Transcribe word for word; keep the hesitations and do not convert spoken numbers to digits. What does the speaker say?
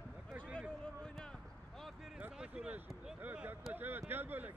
Yaklaş Deniz. Oğlum oyna. Aferin, sakin Yaklaş oraya ol. şimdi. Evet yaklaş, evet gel böyle.